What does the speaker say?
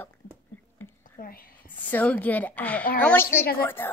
Sorry. So good. All right, I want to eat more though.